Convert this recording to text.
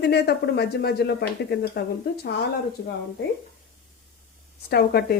తినేటప్పుడు మధ్య మధ్యలో పంటి కింద తగులుతూ చాలా రుచిగా ఉంటాయి. స్టవ్ కట్టే.